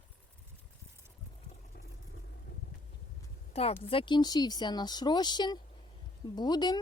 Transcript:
Так, закінчився наш розчин. Будемо